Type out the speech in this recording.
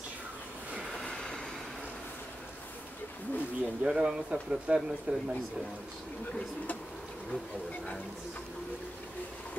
Muy bien, y ahora vamos a frotar nuestras manitos. Rub our hands.